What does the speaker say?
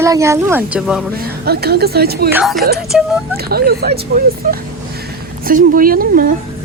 Geldi mi acaba buraya? Ay kanka saç boyası. Kanka saç boyası. Kanka saç boyası. Saçımı boyayalım mı?